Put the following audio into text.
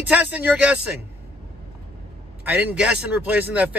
Testing, you're guessing. I didn't guess in replacing that